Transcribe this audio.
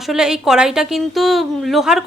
আসলে এই কড়াইটা কিন্তু লোহার।